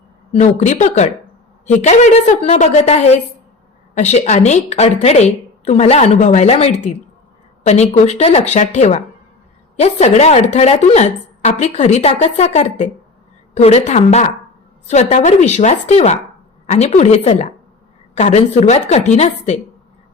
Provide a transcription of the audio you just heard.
नोकरी पकड, हे काय वेडं स्वप्न बघत आहेस, असे अनेक अडथळे तुम्हाला अनुभवायला मिळतील. पण एक गोष्ट लक्षात ठेवा, या सगळ्या अडथळ्यातूनच आपली खरी ताकद साकारते. थोडं थांबा, स्वतःवर विश्वास ठेवा आणि पुढे चला, कारण सुरुवात कठीण असते.